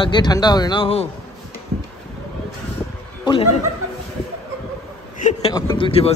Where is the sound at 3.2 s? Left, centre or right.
Centre.